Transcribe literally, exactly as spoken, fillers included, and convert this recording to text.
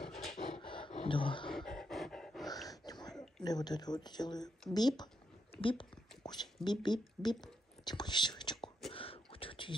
Да. Я вот это вот сделаю. Бип, бип, кусь, бип, бип, бип. Ты мой язычок. Вот тут.